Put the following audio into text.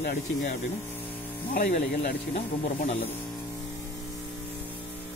அடிச்சிங்க அப்படின்னா, மாலை வேலைகள் அடிச்சிங்கன்னா ரொம்ப ரொம்ப நல்லது.